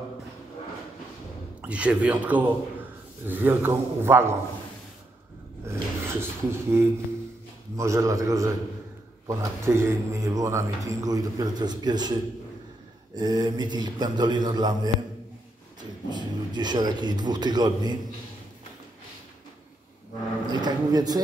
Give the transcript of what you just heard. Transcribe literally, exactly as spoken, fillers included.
Dzisiaj wyjątkowo z wielką uwagą wszystkich i może dlatego, że ponad tydzień mnie nie było na meetingu i dopiero to jest pierwszy meeting Pendolino dla mnie, czyli gdzieś od jakichś dwóch tygodni. No i tak mówię, co